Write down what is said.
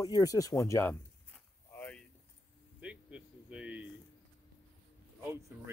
What year is this one, John? I think this is an 03.